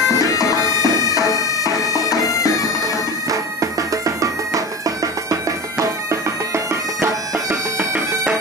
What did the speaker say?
(no speech)